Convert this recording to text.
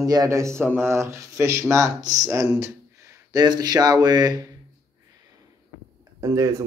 Yeah, there's some fish mats, and there's the shower, and there's a